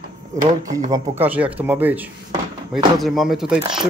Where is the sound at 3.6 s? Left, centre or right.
Centre.